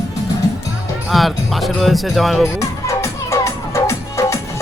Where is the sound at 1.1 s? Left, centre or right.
Centre.